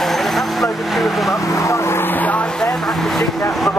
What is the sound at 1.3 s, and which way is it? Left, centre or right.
Vehicle, left.